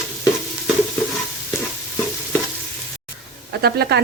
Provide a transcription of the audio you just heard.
आता आपला कांदा.